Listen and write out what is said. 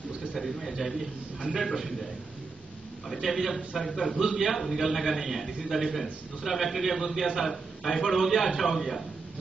उसके शरीर में HIV 100% जाएगा। और HIV जब सर पर घुस गया, वो निकलने का नहीं है। This is the difference. दूसरा बैक्टीरिया घुस गया, टाइफाइड हो गया, अच्छा हो गया।